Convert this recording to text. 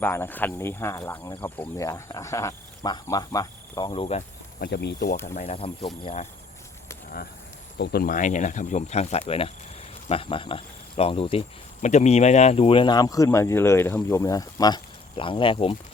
บ้างนะคันนี้5หลังนะครับผมเนี่ย มามามาลองดูกัน มันจะมีตัวกันไหมนะท่านผู้ชมเนี่ย ตรงต้นไม้เนี่ยนะท่านผู้ชมช่างใส่ไว้นะ มามามาลองดูสิมันจะมีไหมนะดูนะน้ำขึ้นมาเลยนะท่านผู้ชมนะมาหลังแรกผม